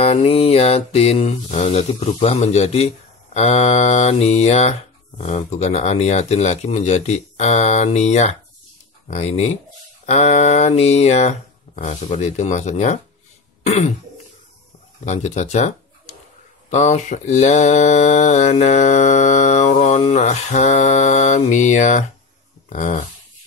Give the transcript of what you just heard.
Aniyatin. Nah, jadi berubah menjadi aniyah. Nah, bukan aniyatin lagi, menjadi aniyah. Nah, ini aniyah. Nah, seperti itu maksudnya. Lanjut saja. Tasla naron hamiyah. Nah.